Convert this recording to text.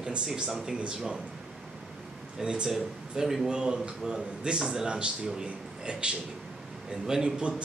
You can see if something is wrong. And it's a very well, this is the lunch theory, actually. And when you put